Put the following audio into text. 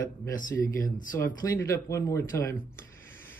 Messy again. So I've cleaned it up one more time.